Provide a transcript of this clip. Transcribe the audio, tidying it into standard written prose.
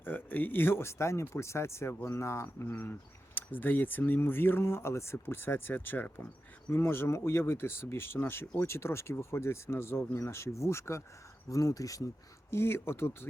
І остання пульсація, вона здається неймовірною, але це пульсація черепом. Ми можемо уявити собі, що наші очі трошки виходять назовні, наші вушка внутрішні. І отут.